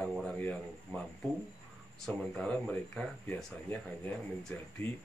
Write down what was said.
Orang-orang yang mampu, sementara mereka biasanya hanya menjadi